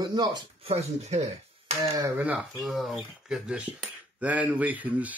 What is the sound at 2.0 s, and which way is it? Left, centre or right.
Speech, right.